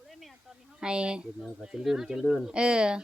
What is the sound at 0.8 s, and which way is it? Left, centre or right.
A woman's voice, centre.